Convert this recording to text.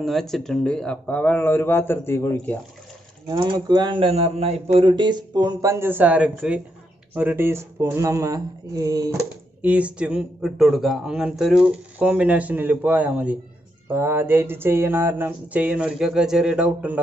വെച്ചിട്ടുണ്ട്. അപ്പോൾ ആ വെള്ളം ഒരു പാത്രത്തിൽ ഒഴിക്കുക. പിന്നെ നമുക്ക് വേണ്ടതെന്ന് പറഞ്ഞാൽ ഇപ്പോൾ ഒരു ടീസ്പൂൺ പഞ്ചസാരക്ക് ഒരു ടീസ്പൂൺ നമ്മ ഈ ഈസ്റ്റും ഇട്ട് കൊടുക്കുക. അങ്ങനത്തെ ഒരു കോമ്പിനേഷനിൽ പോയാൽ മതി. അപ്പോൾ ആദ്യമായിട്ട് ചെയ്യണ കാരണം ചെയ്യണവർക്കൊക്കെ ചെറിയ ഡൗട്ട് ഉണ്ടാവും.